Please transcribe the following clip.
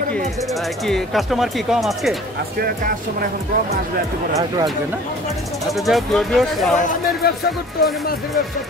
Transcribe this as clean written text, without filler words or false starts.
কি কাস্টমার কি কম আজকে? আজকে কাস্টমার এখন কম, আসবে একটু পরে। একটু আসবে না? আচ্ছা, যাই হোক ভিউয়ার্স, আমের ব্যবসা করতে হবে, মাছের ব্যবসা।